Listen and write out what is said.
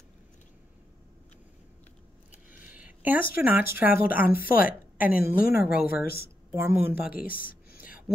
Astronauts traveled on foot and in lunar rovers or moon buggies.